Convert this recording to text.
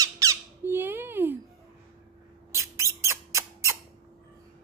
Yeah.